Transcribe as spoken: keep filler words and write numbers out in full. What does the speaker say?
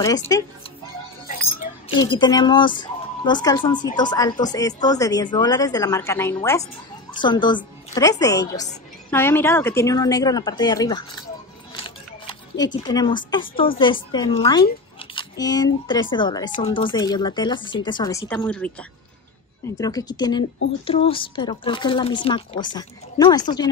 Este. Y aquí tenemos los calzoncitos altos estos de diez dólares de la marca Nine West. Son dos, tres de ellos. No había mirado que tiene uno negro en la parte de arriba. Y aquí tenemos estos de este line en trece dólares. Son dos de ellos. La tela se siente suavecita, muy rica. Creo que aquí tienen otros, pero creo que es la misma cosa. No, estos vienen